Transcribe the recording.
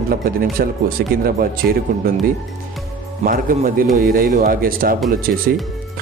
10 నిమిషాలకు సికింద్రాబాద్ చేరుకుంటుంది. మార్గం మధ్యలో ఈ రైలు ఆగే స్టాపులు వచ్చేసి.